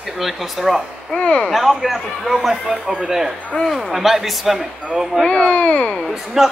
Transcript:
Get really close to the rock. Now I'm gonna have to throw my foot over there. I might be swimming. Oh my god. There's nothing.